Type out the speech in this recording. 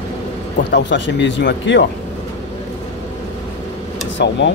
Cortar um sashimizinho aqui, ó. Salmão.